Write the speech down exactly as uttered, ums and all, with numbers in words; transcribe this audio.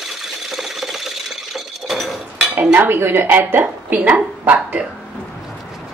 And now we're going to add the peanut butter.